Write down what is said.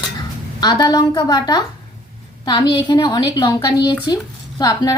আদা লঙ্কা বাটা। তা আমি এখানে অনেক লঙ্কা নিয়েছি, তো আপনারা